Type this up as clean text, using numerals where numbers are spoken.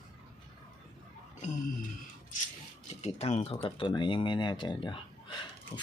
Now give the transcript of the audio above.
จะติดตั้งเข้ากับตัวไหนยังไม่แน่ใจเดี๋ยว